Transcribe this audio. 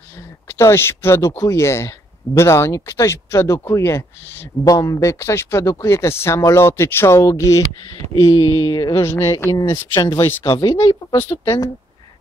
Ktoś produkuje broń, ktoś produkuje bomby, ktoś produkuje te samoloty, czołgi i różny inny sprzęt wojskowy. No i po prostu ten